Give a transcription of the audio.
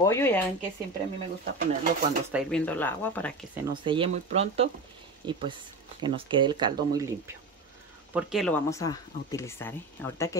Pollo, ya ven que siempre a mí me gusta ponerlo cuando está hirviendo el agua para que se nos selle muy pronto y pues que nos quede el caldo muy limpio, porque lo vamos a utilizar, ¿eh? Ahorita que